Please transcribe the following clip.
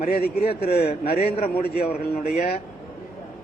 மரியாதைக்குரிய திரு நரேந்திர மோடிஜி அவர்களுடைய.